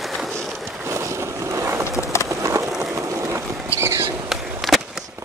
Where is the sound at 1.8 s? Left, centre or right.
Left.